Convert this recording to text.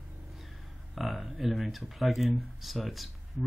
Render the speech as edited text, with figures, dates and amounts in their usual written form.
Elementor plugin. So it's